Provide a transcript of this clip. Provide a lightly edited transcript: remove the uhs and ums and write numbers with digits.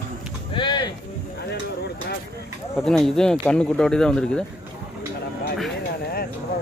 பார்த்தீங்கன்னா இது கண்ணு குட்டோடி தான் வந்திருக்குது.